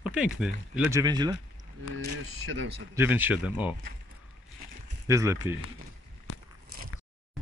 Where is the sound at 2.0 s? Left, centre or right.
Right.